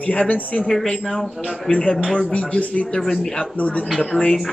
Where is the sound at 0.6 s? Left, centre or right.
Centre.